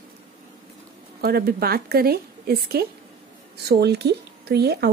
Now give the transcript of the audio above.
और अभी बात करें इसके सोल की, तो ये।